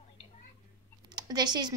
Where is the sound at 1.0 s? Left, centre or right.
Centre.